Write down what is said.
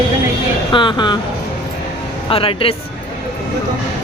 ಹಾಂ, ಅವ್ರ ಅಡ್ರೆಸ್.